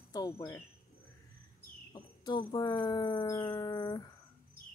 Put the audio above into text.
October. October.